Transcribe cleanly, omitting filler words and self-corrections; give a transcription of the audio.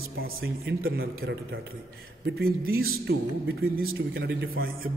Passing internal carotid artery. Between these two we can identify a